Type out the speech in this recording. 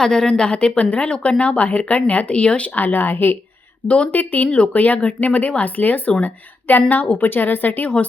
साधारण 10 ते 15 लोकांना बाहेर काढण्यात यश आलं आहे. 2 ते 3 लोक या घटनेमध्ये वाचले असून त्यांना उपचारासाठी.